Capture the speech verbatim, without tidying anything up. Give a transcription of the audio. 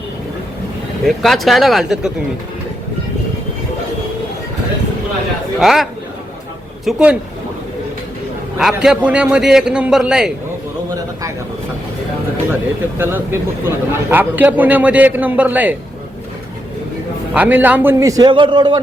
हे काच खायला घालतात का तुम्ही? हा, चुकून अख्ख्या पुण्यामध्ये एक नंबरला आहे. हो, बरोबर आहे. आता काय करणार सांग? चुकून झाले ते, त्याला ते बघतो ना मला. अख्ख्या पुण्यामध्ये एक नंबरला आहे. आम्ही लांबून, मी सिंहगड रोडवर.